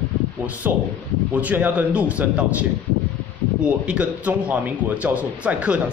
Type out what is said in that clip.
我受不了，我居然要跟陆生道歉。我一个中华民国的教授在课堂。